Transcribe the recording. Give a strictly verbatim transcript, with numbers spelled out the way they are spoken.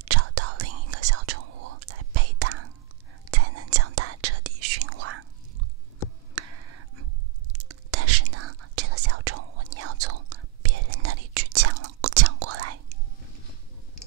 找到另一个小宠物来陪它，才能将它彻底驯化。但是呢，这个小宠物你要从别人那里去抢抢过来。